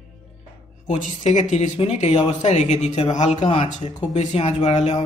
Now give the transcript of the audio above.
25 থেকে 30 মিনিট এই অবস্থায় রেখে দিতে হবে, হালকা আঁচে, খুব বেশি আঁচ বাড়ালে হবে।